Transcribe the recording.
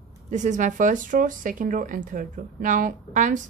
This is my first row, second row and third row. Now I'm